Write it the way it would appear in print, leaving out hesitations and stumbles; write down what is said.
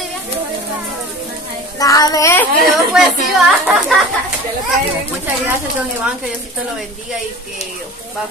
A ver, que no pues sí va. Muchas gracias, don Iván, que Diosito lo bendiga y que va.